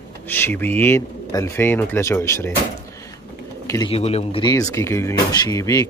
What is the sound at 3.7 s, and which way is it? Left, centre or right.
Speech, centre.